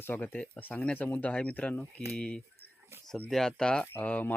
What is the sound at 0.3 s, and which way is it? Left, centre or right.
Speech, left.